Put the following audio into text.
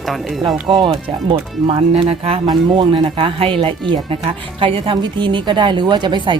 ตอนอื่น เราก็จะบดมันนะคะ มันม่วงนะคะ ให้ละเอียดนะคะ ใครจะทำวิธีนี้ก็ได้หรือว่าจะไปใส่